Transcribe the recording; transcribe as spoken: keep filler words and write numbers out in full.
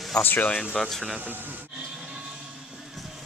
Australian bucks for nothing.